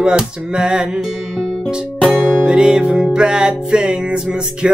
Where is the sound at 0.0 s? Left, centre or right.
Centre.